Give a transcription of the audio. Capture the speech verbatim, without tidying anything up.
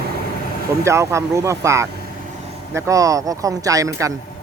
ผมจะเอาความรู้มาฝาก แล้วก็ก็ข้องใจเหมือนกัน